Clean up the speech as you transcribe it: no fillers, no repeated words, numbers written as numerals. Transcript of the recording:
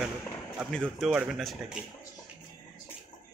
গেল, আপনি ধরতেও পারবেন না সেটাকে।